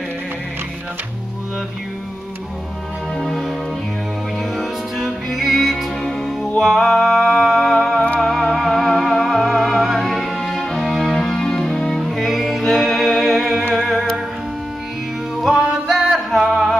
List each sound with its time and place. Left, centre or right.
3.2 s music: centre
4.6 s music: centre
12.0 s music: centre
15.4 s music: centre